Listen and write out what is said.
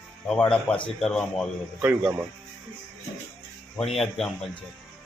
હવાડા પાસે કરવામાં આવ્યો હતો. કયું ગામ? વણિયાદ ગ્રામ પંચાયત.